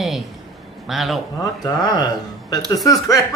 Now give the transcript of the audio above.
Malo. Well done. But this is Grandma.